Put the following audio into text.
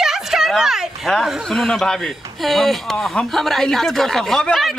Case करबै। हां सुनू ना भाभी, हम हमरा इलाज करा दे। हवे।